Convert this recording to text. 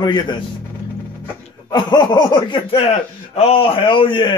Gonna get this. Oh, look at that. Oh, hell yeah.